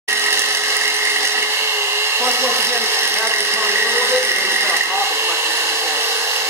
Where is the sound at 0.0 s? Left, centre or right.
Right.